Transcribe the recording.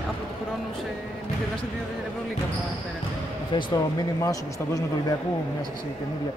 Από του χρόνου σε μια διοργάνωση στην Ευρωλίγκα που αναφέρατε. Να θες το μήνυμά σου προς τον κόσμο του Ολυμπιακού, μιας και είσαι καινούργια.